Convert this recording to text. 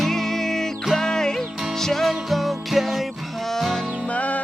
ใคร ฉันก็เคยผ่านมา